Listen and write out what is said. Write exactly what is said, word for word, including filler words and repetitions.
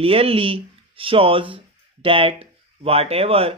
Clearly shows that whatever.